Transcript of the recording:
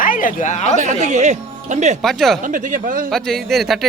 ಪಚ್ಚು ಪಚ್ಚು ಇದೇ ತಟ್ಟೆ.